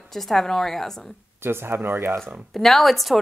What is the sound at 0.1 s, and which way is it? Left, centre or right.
Speech, centre.